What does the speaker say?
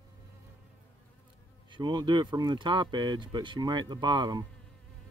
She won't do it from the top edge, but she might the bottom.